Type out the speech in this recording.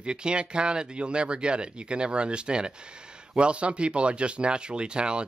If you can't count it, you'll never get it. You can never understand it. Well, some people are just naturally talented.